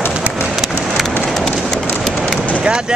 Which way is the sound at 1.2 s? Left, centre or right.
Centre.